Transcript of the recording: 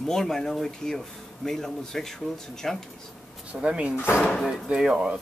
Small minority of male homosexuals and junkies. So that means they are.